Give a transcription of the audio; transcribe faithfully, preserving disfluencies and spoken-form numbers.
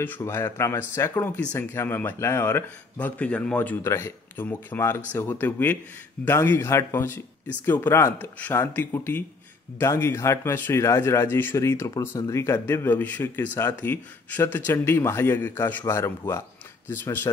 शोभा यात्रा में सैकड़ों की संख्या में महिलाएं और भक्तजन मौजूद रहे, जो मुख्य मार्ग से होते हुए दांगी घाट पहुंची। इसके उपरांत शांति कुटी दांगी घाट में श्री राज राजेश्वरी त्रिपुर सुंदरी का दिव्य अभिषेक के साथ ही शतचंडी महायज्ञ का शुभारंभ हुआ, जिसमें।